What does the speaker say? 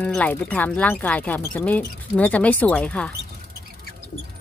ไหลไปตามร่างกายค่ะ มันจะไม่เนื้อจะไม่สวยค่ะ